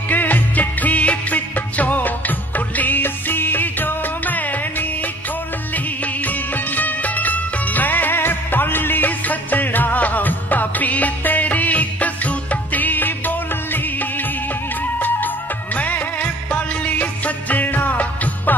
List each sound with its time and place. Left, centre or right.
0.1 s music: left
6.2 s music: left
15.0 s music: left